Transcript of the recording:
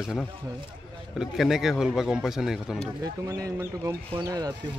ন? হয়। এইটো কেনেকৈ হ'ল বা গম পাইছে নে ঘটনাটো? এইটো মানে ইমানটো গম পোৱা নাই, ৰাতি।